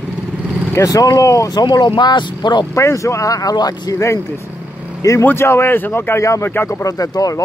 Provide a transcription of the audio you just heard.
Que somos los más propensos a los accidentes. Y muchas veces no cargamos el casco protector.